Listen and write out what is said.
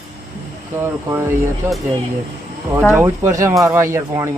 કર કોઈ યાર, ચો જાય યાર, તો જવું જ પડશે મારવા યાર પાણી.